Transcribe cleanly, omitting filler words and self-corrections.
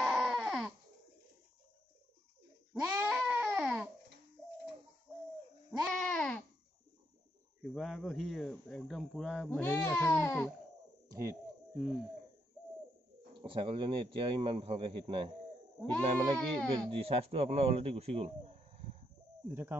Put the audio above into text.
সিবাৰ আকৌ সি একদম পূৰা হেৰি আছে বুলি ক'লে। হিট। ছাগলীজনী এতিয়া ইমান ভালকৈ হিট নাই। হিট নাই মানে কি, ডিচাৰ্জটো আপোনাৰ অলৰেডি গুচি গ'ল। এতিয়া কাম।